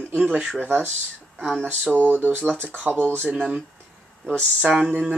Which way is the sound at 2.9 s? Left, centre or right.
Right.